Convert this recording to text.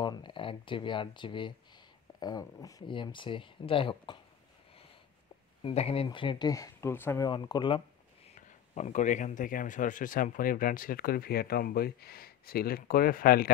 1 GB, 8 GB, EMC, যাই হোক। দেখেন ইনফিনিটি টুলস আমি অন করলাম। অন করে এখান থেকে আমি সরাসরি Symphony brand select করে ভিয়াটনব্বই সিলেক্ট করে ফাইলটা।